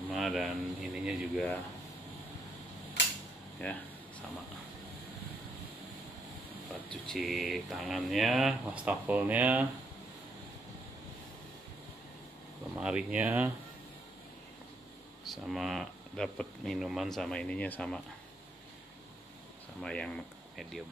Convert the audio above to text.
Dan ininya juga ya sama, tempat cuci tangannya, wastafelnya, lemarinya, sama dapat minuman sama ininya sama yang medium.